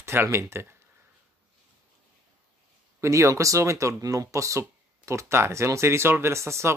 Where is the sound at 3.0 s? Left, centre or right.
Right.